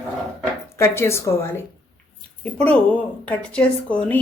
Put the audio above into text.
Cut చేసుకోవాలి. ఇప్పుడు cut చేసుకొని.